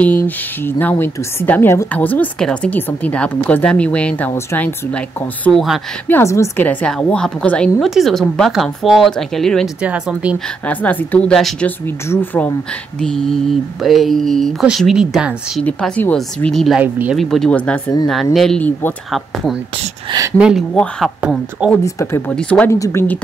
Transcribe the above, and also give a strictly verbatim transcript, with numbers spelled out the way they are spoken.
She now went to see Dami. I, I was even scared. I was thinking something that happened because Dami went and was trying to like console her. Me, I was even scared. I said, ah, what happened? Because I noticed there was some back and forth, and Kelly went to tell her something, and as soon as he told her, she just withdrew from the uh, because she really danced. She the party was really lively. Everybody was dancing. Now Nelly, what happened? Nelly, what happened? All this pepper body. So why didn't you bring it